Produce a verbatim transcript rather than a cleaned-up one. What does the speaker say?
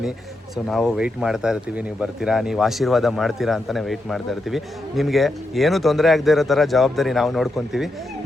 So ನಾವು weight ಮಾಡ್ತಾ ಇರ್ತೀವಿ, ನೀವು ಬರ್ತೀರಾ, ನೀವು ಆಶೀರ್ವಾದ ಮಾಡ್ತೀರಾ ಅಂತಲೇ ವೆಯ್ಟ್ ಮಾಡ್ತಾ ಇರ್ತೀವಿ. ನಿಮಗೆ ಏನು ತೊಂದರೆ ಆಗದೆ ಇರೋ ಥರ ಜವಾಬ್ದಾರಿ ನಾವು ನೋಡ್ಕೊತೀವಿ.